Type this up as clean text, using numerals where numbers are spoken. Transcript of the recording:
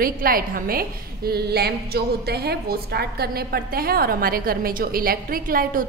Light, हमें lamp जो होते हैं वो स्टार्ट करने पड़ते हैं और हमारे घर में जो इलेक्ट्रिक लाइट होती।